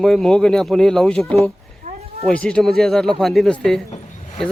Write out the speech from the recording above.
Mahogany आपण हे लावू शकतो. वैशिष्ट्य म्हणजे या झाडाला फांदी नसते. याचा.